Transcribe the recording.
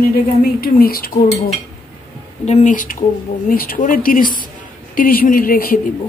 এটাকে আমি একটু মিক্সড করব, এটা মিক্সড করব, মিক্সড করে 30 মিনিট রেখে দিব।